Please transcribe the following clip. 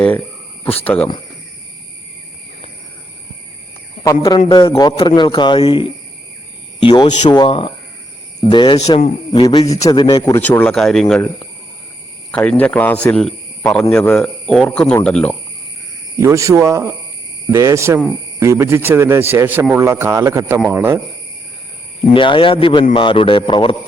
പുസ്തകം. 12 ഗോത്രങ്ങൾക്കായി യോശുവ ദേശം വിഭജിച്ചതിനെക്കുറിച്ചുള്ള കാര്യങ്ങൾ കഴിഞ്ഞ ക്ലാസ്സിൽ പറഞ്ഞത് ഓർക്കുന്നുണ്ടല്ലോ. യോശുവ ദേശം വിഭജിച്ചതിന് ശേഷമുള്ള കാലഘട്ടമാണ് ന്യായാധിപന്മാരുടെ.